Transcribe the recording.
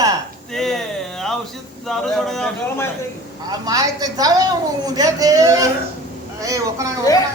ते औषध दारू सोडायचं औषध कुठं आहे? माहित जावे उद्या ते. ए, वकणा वकणा.